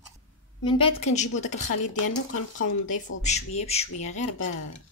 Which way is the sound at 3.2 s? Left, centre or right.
Centre.